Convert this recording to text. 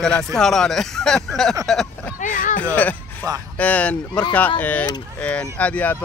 Kale iska haraane. Marka aad iyo aad.